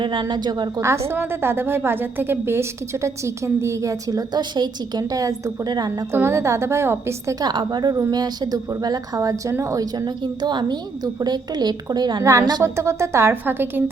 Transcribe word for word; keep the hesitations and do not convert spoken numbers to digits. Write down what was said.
রান্নার জোগাড় করতে। আজ তোমাদের দাদাভাই বাজার থেকে বেশ কিছুটা চিকেন দিয়ে গেছিলো, তো সেই চিকেনটাই আজ দুপুরে রান্না। তোমাদের দাদাভাই অফিস থেকে আবারও রুমে আসে দুপুরবেলা খাওয়ার জন্য, ওই জন্য কিন্তু আমি দুপুরে একটু লেট করেই রান্না রান্না করতে করতে তার ফাঁকে কিন্তু।